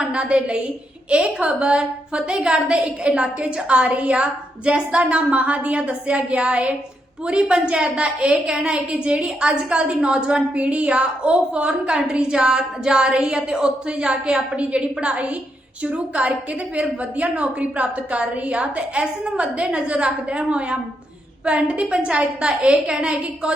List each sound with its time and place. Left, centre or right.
0.0 s a woman's voice: right